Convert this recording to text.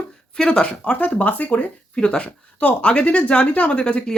ফেরত আসা, অর্থাৎ বাসে করে ফেরত আসা। তো আগের দিনের জার্নিটা আমাদের কাছে ক্লিয়ার।